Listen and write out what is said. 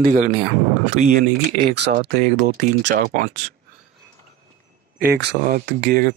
करनी है। तो ये नहीं कि एक साथ 1 2 3 4 5 एक साथ गियर।